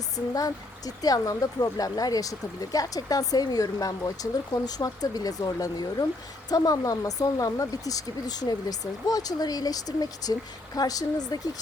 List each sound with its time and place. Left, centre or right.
0.3 s speech: left